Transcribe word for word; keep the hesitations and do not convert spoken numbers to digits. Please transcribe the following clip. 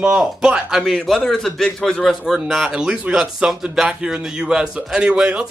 Mall. But, I mean, whether it's a big Toys R Us or not, at least we got something back here in the U S. So anyway, let's